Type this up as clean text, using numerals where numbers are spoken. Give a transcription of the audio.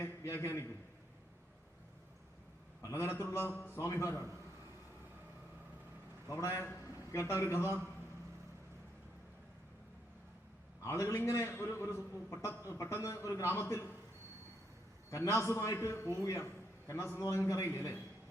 വ്യാഖ്യാനിക്കും. പലതരത്തിലുള്ള സ്വാമിമാരാണ്. അവിടെ കേട്ട ഒരു കഥ, ആളുകളിങ്ങനെ ഒരു ഒരു പെട്ടെന്ന് ഒരു ഗ്രാമത്തിൽ കന്നാസുമായിട്ട് പോവുകയാണ്. കന്നാസ് എന്ന് പറഞ്ഞാൽ നിങ്ങൾക്കറിയില്ലേ അല്ലേ?